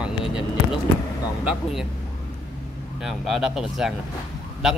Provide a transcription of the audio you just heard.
Mọi người nhìn nhiều lúc còn đất luôn nha. Thấy không? Đó, đất ở bình xăng này. Đất.